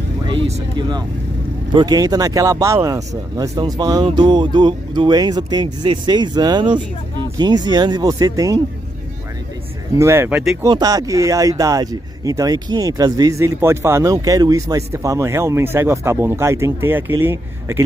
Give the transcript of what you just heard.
É isso, aquilo, não. Porque entra naquela balança. Nós estamos falando do Enzo, que tem 16 anos, 15 anos, e você tem 47. Não é? Vai ter que contar aqui a idade. Então aí que entra. Às vezes ele pode falar, não quero isso, mas você fala, mano, realmente será que vai ficar bom no carro? E tem que ter aquele